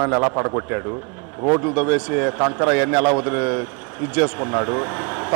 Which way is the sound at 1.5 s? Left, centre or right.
Right.